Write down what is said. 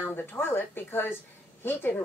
The toilet because he didn't.